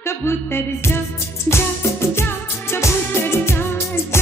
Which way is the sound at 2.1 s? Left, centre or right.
Left.